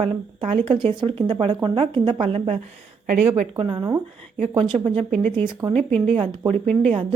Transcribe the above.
తాలికలు చేసేటప్పుడు కింద పడకుండా కింద పళ్ళెం రెడీగా పెట్టుకున్నాను. ఇక కొంచెం కొంచెం పిండి తీసుకొని పిండి పొడి పిండి.